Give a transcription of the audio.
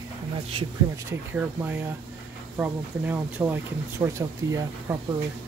And that should pretty much take care of my problem for now until I can source out the proper